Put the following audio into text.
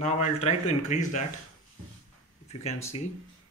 Now I'll try to increase that, if you can see.